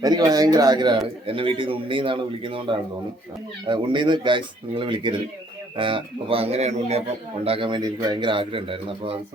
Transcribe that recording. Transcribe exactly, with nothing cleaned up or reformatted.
എനിക്ക് ഭയങ്കര ആഗ്രഹമാണ്. എന്നെ വീട്ടിൽ നിന്ന് ഉണ്ണി എന്നാണ് വിളിക്കുന്നതുകൊണ്ടാണ് തോന്നുന്നു. ആ, ഉണ്ണീന്ന് ഗൈസ് നിങ്ങൾ വിളിക്കരുത്. അപ്പോൾ അങ്ങനെയാണ് ഉണ്ണിയപ്പം ഉണ്ടാക്കാൻ വേണ്ടി എനിക്ക് ഭയങ്കര ആഗ്രഹം ഉണ്ടായിരുന്നു. അപ്പോൾ അത്.